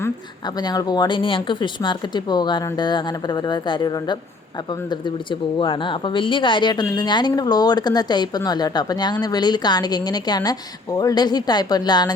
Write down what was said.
അപ്പോൾ ഞങ്ങൾ പോവാണ്. ഇനി ഞങ്ങൾക്ക് ഫിഷ് മാർക്കറ്റിൽ പോകാനുണ്ട്. അങ്ങനെ പല പല പല കാര്യങ്ങളുണ്ട്. അപ്പം ധൃതി പിടിച്ച് പോവുകയാണ്. അപ്പം വലിയ കാര്യമായിട്ടൊന്നും ഞാനിങ്ങനെ വ്ളോഗ് എടുക്കുന്ന ടൈപ്പൊന്നും അല്ല കേട്ടോ. അപ്പം ഞാൻ അങ്ങനെ വെളിയിൽ കാണിക്കുക ഇങ്ങനെയൊക്കെയാണ് ഓൾഡ് ഡൽഹി ടൈപ്പിലാണ്.